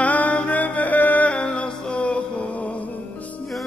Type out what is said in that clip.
Ábreme los ojos.